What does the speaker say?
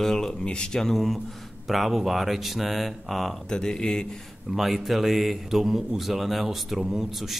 Měšťanům právo válečné a tedy i majiteli domu u Zeleného stromu, což